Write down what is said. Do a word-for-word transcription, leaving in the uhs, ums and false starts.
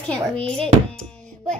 Can't read it. But